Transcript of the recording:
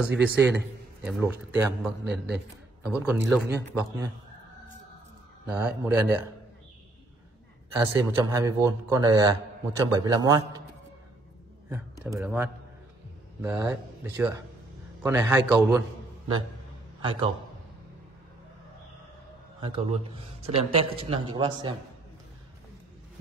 JVC này, em lột cái tem bằng đây, nó vẫn còn ni lông nhé, bọc nhé. Đấy, model đấy ạ. AC 120V, con này là 175W. 175W. Đấy, được chưa ạ? Con này hai cầu luôn. Đây, hai cầu. Hai cầu luôn. Sẽ đem test cái chức năng cho các bác xem.